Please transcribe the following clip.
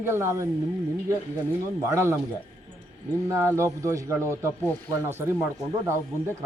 ನಾವೇ ನಿಮಗೆ ಈಗ ನೀನೊಂದು ಮಾಡಲ್ಲ, ನಮಗೆ ನಿನ್ನ ಲೋಪದೋಷಗಳು, ತಪ್ಪು ಒಪ್ಪುಗಳು ನಾವು ಸರಿ ಮಾಡಿಕೊಂಡು ನಾವು ಮುಂದೆ.